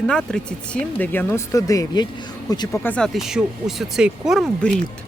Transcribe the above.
Ціна 37,99. Хочу показати, що ось оцей корм Бріт.